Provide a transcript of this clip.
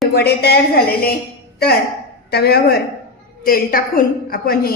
वडे तयार झालेले. तर तव्यावर तेल टाकून आपण हे.